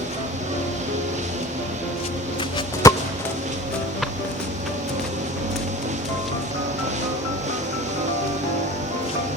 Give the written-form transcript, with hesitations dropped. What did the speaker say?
(no speech)